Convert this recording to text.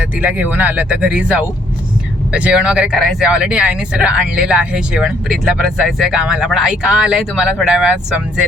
तिला घेऊन आलं तर घरी जाऊ, जेवण वगैरे करायचं आहे. ऑलरेडी आईने सगळं आणलेलं आहे जेवण. प्रीतला परत जायचं आहे कामाला. पण आई का आलाय तुम्हाला थोड्या वेळात समजेल.